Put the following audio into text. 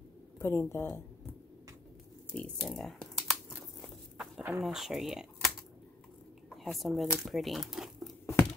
Putting these in there, but I'm not sure yet. Has some really pretty.